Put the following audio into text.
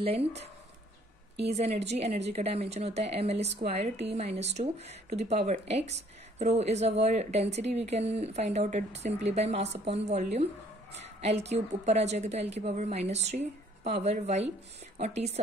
Length. E is energy, energy का dimension होता है ml square T minus 2 to the power x. Rho is our density, we can find out it simply by mass upon volume. L cube ऊपर आ जाएगा तो L की power -3 power y और T.